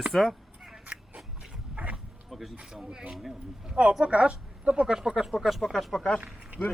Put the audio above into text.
Co? Bagażniki całą butlą, nie? O, pokaż! To pokaż, pokaż, pokaż, pokaż, pokaż.